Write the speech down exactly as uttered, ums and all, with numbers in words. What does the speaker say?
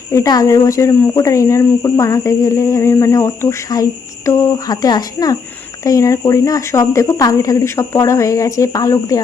এটা আগের বছরের মুকুট, আর এনার মুকুট বানাতে গেলে আমি মানে অত সাহিত্য হাতে আসে না, তাই এনার করি না। আর সব দেখো পাগড়ি ঠাগড়ি সব পরা হয়ে গেছে, পালক দেওয়া।